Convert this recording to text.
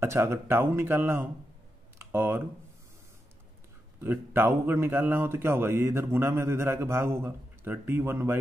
अच्छा, अगर टाउ निकालना हो और तो टाउ अगर निकालना हो तो क्या होगा, ये इधर गुना में है तो इधर आके भाग होगा, तो T1 by.